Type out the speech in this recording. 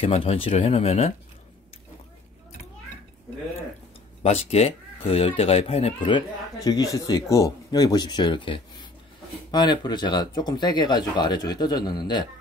이렇게만 전시를 해놓으면은 맛있게 그 열대과일 파인애플을 즐기실 수 있고, 여기 보십시오. 이렇게 파인애플을 제가 조금 세게 해가지고 아래쪽에 떠졌는데.